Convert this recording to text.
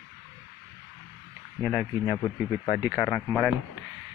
Ini lagi nyabut bibit padi karena kemarin